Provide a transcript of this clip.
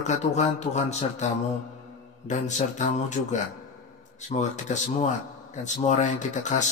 Berkat Tuhan, Tuhan sertamu dan sertamu juga. Semoga kita semua dan semua orang yang kita kasih.